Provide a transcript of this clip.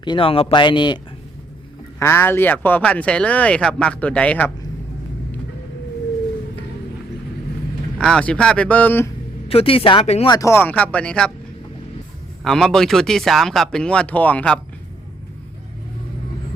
พี่น้องเอาไปนี่ หาเรียกพ่อพันธุ์ใส่เลยครับ มักตัวใดครับ อ้าวสิพาไปเบิงชุดที่สามเป็นงวดทองครับบัดนี้ครับ เอามาเบิงชุดที่สามครับ เป็นงวดทองครับ